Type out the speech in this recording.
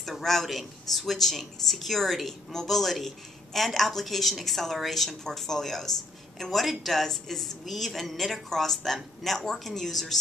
The routing, switching, security, mobility, and application acceleration portfolios. And what it does is weave and knit across them network and user